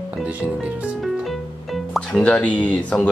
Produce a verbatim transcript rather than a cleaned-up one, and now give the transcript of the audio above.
만드시는 게 좋습니다. 잠자리 선글라스.